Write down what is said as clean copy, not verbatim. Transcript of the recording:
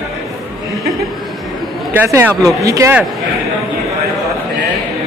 कैसे हैं आप लोग? ये क्या है?